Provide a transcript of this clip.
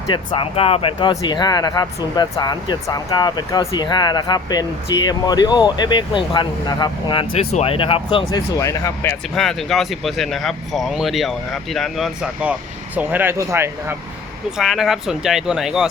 739 8945 นะครับ 083 739 8945 นะครับ เป็น GM Audio FX 1000 นะครับ งานสวยๆนะครับ เครื่องสวยๆนะครับ 85-90%นะครับ ของมือเดียวนะครับ ที่ร้านร่อนศักดิ์ก็ส่งให้ได้ทั่วไทยนะครับ ลูกค้านะครับสนใจตัวไหนก็